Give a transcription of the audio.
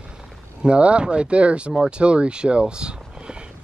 Now that right there is some artillery shells.